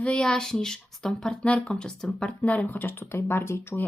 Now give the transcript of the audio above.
Wyjaśnisz z tą partnerką czy z tym partnerem, chociaż tutaj bardziej czuję